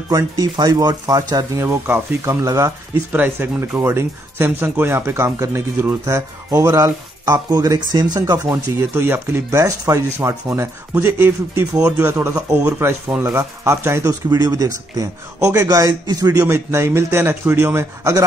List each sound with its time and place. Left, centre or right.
0.1 s a man's voice: right
3.1 s speech: right
6.0 s a man's voice: right
7.5 s a man's voice: right
8.9 s speech: right
12.3 s a man's voice: right
12.5 s speech: right
13.2 s speech: right
14.0 s a man's voice: right